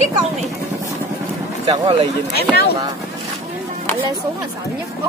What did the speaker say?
Cái con này. Sao có ly gì em đâu? Lên xuống là sợ nhất.